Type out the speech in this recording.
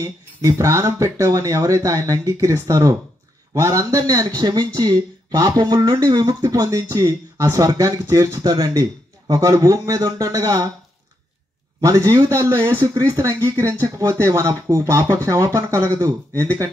నీ ప్రాణం పెట్టావని ఎవరైతే ఆయన అంగీకరిస్తారో వారందరినీ ఆయన క్షమించి పాపముల నుండి విముక్తి పొందించి ఆ స్వర్గానికి చేర్చుతాడండి. ఒకవేళ భూమి మీద ఉంటుండగా మన జీవితాల్లో యేసుక్రీస్తుని అంగీకరించకపోతే మనకు పాప క్షమాపణ కలగదు. ఎందుకంటే